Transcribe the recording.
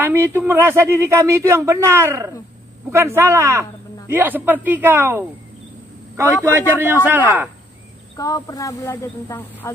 Kami itu merasa diri kami itu yang benar, bukan salah. Tidak seperti kau. Kau itu ajaran yang salah. Kau pernah belajar tentang